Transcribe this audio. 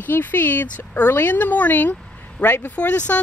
He feeds early in the morning, right before the sun.